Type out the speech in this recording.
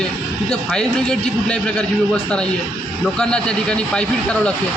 तिथे फायर ब्रिगेडची कुठल्याही प्रकारची व्यवस्था नाही आहे. लोकांना त्या ठिकाणी पायपीट करावं लागते.